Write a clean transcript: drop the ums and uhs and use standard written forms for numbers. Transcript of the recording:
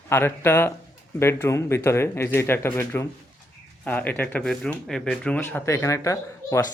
আর একটা বেডরুম ভিতরে, এই যে এটা একটা বেডরুম, এটা একটা বেডরুম। এই বেডরুমের সাথে এখানে একটা ওয়াশ।